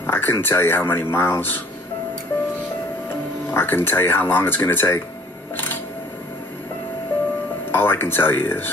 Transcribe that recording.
I couldn't tell you how many miles. I couldn't tell you how long it's going to take. All I can tell you is